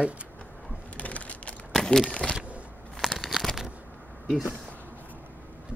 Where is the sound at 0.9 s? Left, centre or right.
Left.